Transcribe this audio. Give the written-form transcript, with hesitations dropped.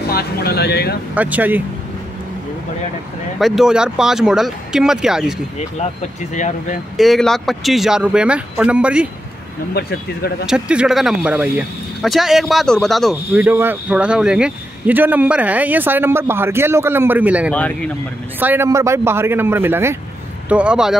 5 model आ जाएगा। अच्छा जी, ये भी बढ़िया ट्रैक्टर है। भाई 2005 मॉडल, कीमत क्या है इसकी? 1,25,000 रुपये। 1,25,000 रुपये में। और नंबर जी? नंबर छत्तीसगढ़ का। छत्तीसगढ़ का नंबर है भाई ये। अच्छा एक बात और बता दो, वीडियो में थोड़ा सा वो लेंगे, ये जो नंबर है ये सारे नंबर बाहर के या लोकल नंबर भी मिलेंगे? बाहर के नंबर मिलेंगे। सारे नंबर भाई बाहर के नंबर मिलेंगे। तो अब आ जाओ।